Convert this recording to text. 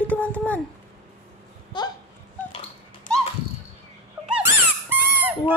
Teman-teman.